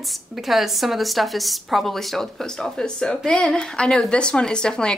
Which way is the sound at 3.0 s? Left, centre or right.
Centre.